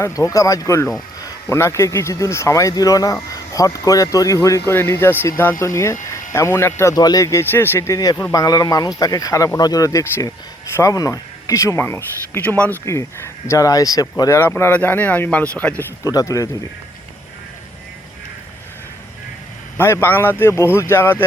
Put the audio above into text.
ধোঁকাবাজ করলো, ওনাকে কিছুদিন সময় দিল না, হট করে তড়িহড়ি করে নিজের সিদ্ধান্ত নিয়ে এমন একটা দলে গেছে, সেটি নিয়ে এখন বাংলার মানুষ তাকে খারাপ নজরে দেখছে। সব নয়, কিছু মানুষ, কিছু মানুষ কি যারা আইএসএফ করে। আর আপনারা জানেন আমি মানুষের কাছে সত্যটা তুলে ধরি। ভাই, বাংলাতে বহু জায়গাতে।